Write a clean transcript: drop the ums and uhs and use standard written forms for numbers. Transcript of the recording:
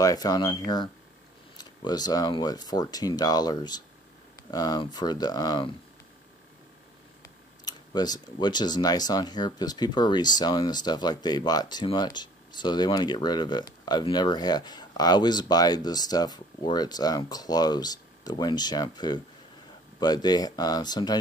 I found on here was what, $14 for the which is nice on here because people are reselling this stuff like they bought too much, so they want to get rid of it. I've never had. I always buy this stuff where it's closed, the Wind shampoo, but they sometimes.